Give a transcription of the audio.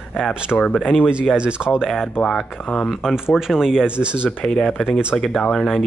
App Store. But anyways, you guys, it's called AdBlock. Unfortunately, you guys, this is a paid app. I think it's like $1.99.